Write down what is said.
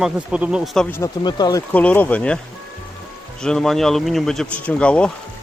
Magnes podobno ustawić na te metale kolorowe, nie? Że normalnie aluminium będzie przyciągało.